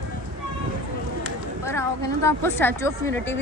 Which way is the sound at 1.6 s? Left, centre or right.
Centre.